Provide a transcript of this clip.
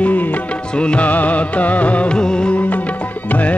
सुनाता हूँ। मैं।